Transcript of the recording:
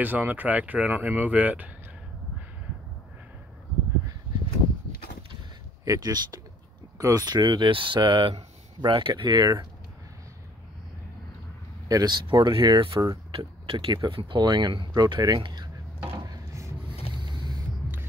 On the tractor, I don't remove it. It just goes through this bracket here. It is supported here to keep it from pulling and rotating.